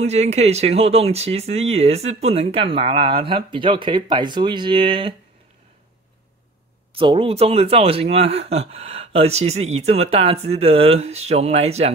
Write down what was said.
间可以前后动，其实也是不能干嘛啦，它比较可以摆出一些走路中的造型吗？其实以这么大只的熊来讲。